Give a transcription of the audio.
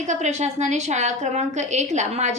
प्रशासनाने शाळा क्रमांक 1ला माजी.